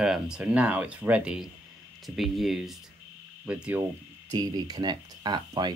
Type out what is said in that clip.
So now it's ready to be used with your DVConnect app by